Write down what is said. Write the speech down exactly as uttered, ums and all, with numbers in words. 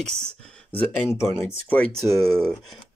Fix the endpoint. It's quite uh,